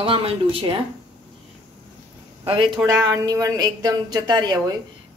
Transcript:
થવા માંડ્યું છે. હવે થોડા અનઇવન એકદમ જતા રહ્યા હોય.